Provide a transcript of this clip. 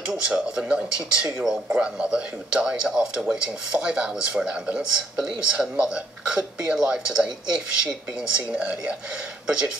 Daughter of a 92-year-old grandmother who died after waiting 5 hours for an ambulance believes her mother could be alive today if she'd been seen earlier. Bridget.